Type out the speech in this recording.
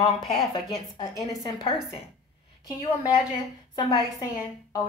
Path against an innocent person. Can you imagine somebody saying, oh,